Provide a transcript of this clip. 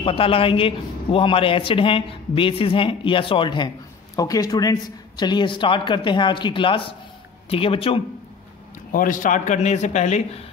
पता लगाएंगे वो हमारे एसिड हैं, बेसिस हैं या सॉल्ट हैं। ओके स्टूडेंट्स, चलिए स्टार्ट करते हैं आज की क्लास। ठीक है बच्चों, और स्टार्ट करने से पहले